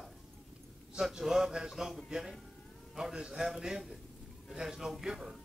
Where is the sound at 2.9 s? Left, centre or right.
Centre.